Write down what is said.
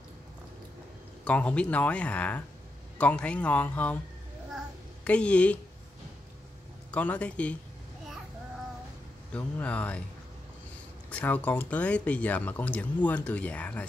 Con không biết nói hả? Con thấy ngon không? Cái gì? Con nói cái gì? Đúng rồi. Sao con tới bây giờ mà con vẫn quên từ dạ là?